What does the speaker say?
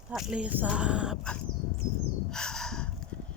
ทะเลสาบ